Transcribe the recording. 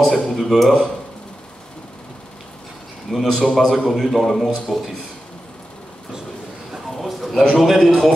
C'est pour du beurre. Nous ne sommes pas reconnus dans le monde sportif. La journée des trophées.